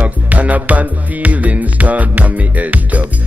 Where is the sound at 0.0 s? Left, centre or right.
Right.